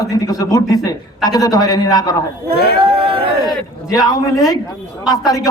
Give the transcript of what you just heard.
রাজনীতি করছে, ভোট দিছে, তাকে যাতে হয়রানি না করা হয়। যে আওয়ামী লীগ 5 তারিখে।